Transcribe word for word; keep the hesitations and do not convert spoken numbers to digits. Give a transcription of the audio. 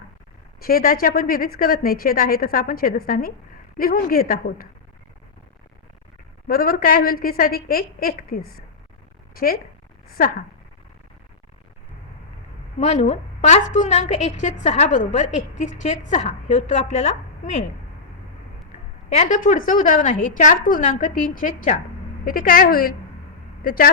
छेदाची आपण बेरीज करत नाही, छेद आहे तसा आपण छेदस्थानी लिहून घेत आहोत. बरोबर काय होईल? तीस अधिक एक एकतीस छेद सहा. म्हणून पाच पूर्णांक एक छेद सहा बरोबर एकतीस छेद सहा हे उत्तर आपल्याला मिळेल. यानंतर पुढचं उदाहरण आहे चार पूर्णांक तीन छेद चार. इथे काय होईल? तर चार.